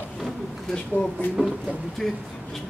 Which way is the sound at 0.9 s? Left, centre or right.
Right.